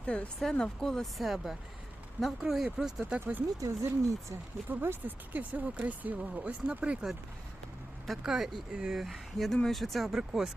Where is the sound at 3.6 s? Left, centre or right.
Right.